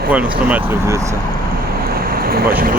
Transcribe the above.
Буквально 100 метрів звідси. Ми бачимо.